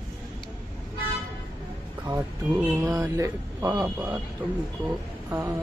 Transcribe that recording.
खाटू वाले बाबा तुमको.